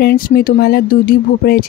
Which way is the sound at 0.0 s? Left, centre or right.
Left.